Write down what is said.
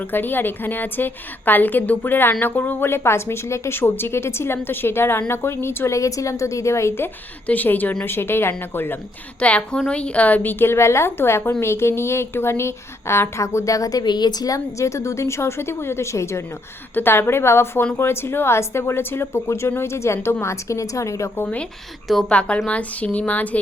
তরকারি। আর এখানে আছে কালকে দুপুরে রান্না করবো বলে পাঁচমিশালি একটা সবজি কেটেছিলাম, তো সেটা রান্না করিনি, চলে গেছিলাম তো দিদির বাড়িতে, তো সেই জন্য সেটাই রান্না করলাম। তো এখন ওই বিকেলবেলা, তো এখন মেয়েকে নিয়ে একটুখানি ঠাকুর দেখাতে বেরিয়েছিলাম, যেহেতু দুদিন সরস্বতী পুজো, তো সেই জন্য। তো তারপরে বাবা ফোন করেছিল, আসতে বলেছিল পুকুর জন্য ওই যে জ্যান্ত মাছ কিনেছে অনেক রকমের, তো পাকাল মাছ, শিঙি মাছ।